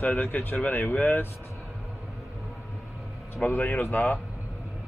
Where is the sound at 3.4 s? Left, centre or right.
Left.